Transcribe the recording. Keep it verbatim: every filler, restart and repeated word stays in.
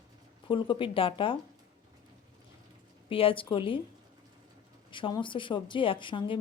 ফুলকপির ডাঁটা, পেঁয়াজ কলি, সমস্ত সবজি একসঙ্গে।